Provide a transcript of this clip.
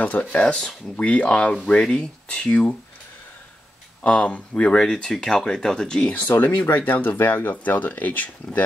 Delta S, we are ready to calculate delta G. So let me write down the value of delta H.